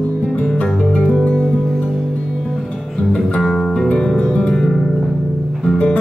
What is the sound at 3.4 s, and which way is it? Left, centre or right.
Music, centre.